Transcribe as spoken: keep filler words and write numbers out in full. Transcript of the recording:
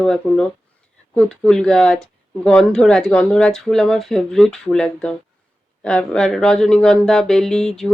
এখনও। কুতফুল গাছ, গন্ধরাজ, গন্ধরাজ ফুল আমার ফেভারিট ফুল একদম। আর রজনীগন্ধা, বেলি।